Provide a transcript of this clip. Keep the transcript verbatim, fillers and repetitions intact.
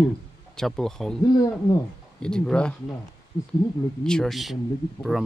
Chapel Hall. Yate para church program.